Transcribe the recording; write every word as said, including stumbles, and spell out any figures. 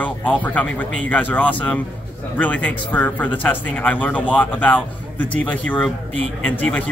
All for coming with me. You guys are awesome. Really thanks for, for the testing. I learned a lot about the D.Va Hero Beat and D.Va Hero.